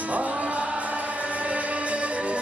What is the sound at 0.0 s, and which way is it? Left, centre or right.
Music, right.